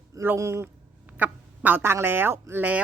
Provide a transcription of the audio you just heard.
ลงกระเป๋าตังค์แล้ว